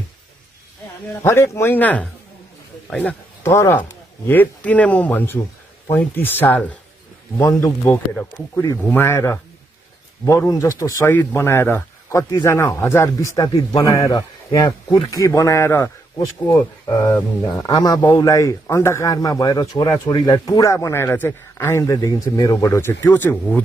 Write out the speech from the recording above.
हरेक महिना, होइन? तर यति नै म भन्छु, 35 साल बन्दुक बोकेर, खुकुरी घुमाएर, वरुण जस्तो शहीद बनाएर, कतिजना हजार विस्थापित बनाएर, यहाँ कुर्की बनाएर, कसको आमा बाउलाई अन्धकारमा भएर छोराछोरीलाई टुँडा बनाएर चाहिँ आइन्दादेखि चाहिँ मेरोबाट चाहिँ त्यो चाहिँ।